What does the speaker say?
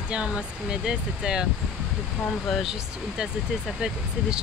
Moi, ce qui m'aidait, c'était de prendre juste une tasse de thé. Ça peut être, c'est des